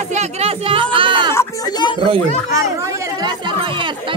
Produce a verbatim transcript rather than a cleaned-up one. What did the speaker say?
Gracias, gracias a Roger. A Roger, gracias, Roger.